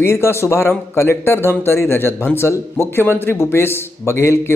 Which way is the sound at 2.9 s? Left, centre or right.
Left.